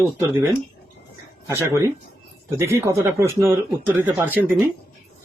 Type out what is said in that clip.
উত্তর দিবেন আশা করি। তো দেখি কতটা প্রশ্নের উত্তর দিতে পারছেন তিনি।